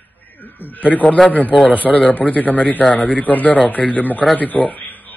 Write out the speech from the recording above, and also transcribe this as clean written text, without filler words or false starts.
Per ricordarvi un po' la storia della politica americana, vi ricorderò che il democratico